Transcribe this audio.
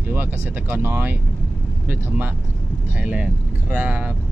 หรือว่าเกษตรกรน้อย ด้วยธรรมะไทยแลนด์ครับ